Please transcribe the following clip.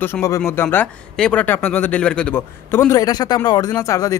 সম্ভবের মধ্যে আমরা এই প্রোডাক্টটা আপনাদের মধ্যে ডেলিভারি করে দেবো। তো বন্ধুরা, এটার সাথে আমরা অরিজিনাল চার্জার।